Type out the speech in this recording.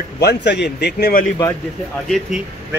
Once again देखने वाली बात जैसे आगे थी।